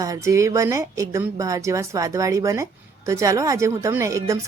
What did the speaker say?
બહાર જેવી બને, એકદમ બહાર જેવા સ્વાદવાળી બને. તો ચાલો, આજે હું તમને એકદમ